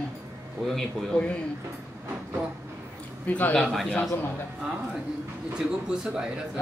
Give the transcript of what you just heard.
보영이 보영. 보영이. 또 비가 많이 와서. 아, 저거 부서가 아니라서.